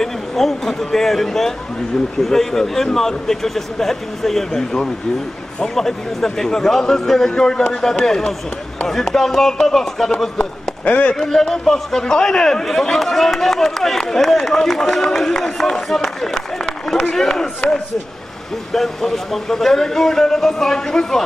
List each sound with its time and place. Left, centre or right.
0.0 s a man's voice: centre
10.3 s a man's voice: left
11.1 s a man's voice: centre